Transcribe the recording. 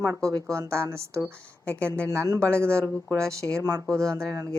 ಮಾಡ್ಕೋಬೇಕು ಅಂತ ಅನ್ನಿಸ್ತು. ಯಾಕೆಂದರೆ ನನ್ನ ಬಳಗದವ್ರಿಗೂ ಕೂಡ ಶೇರ್ ಮಾಡ್ಕೋದು ಅಂದರೆ ನನಗೆ.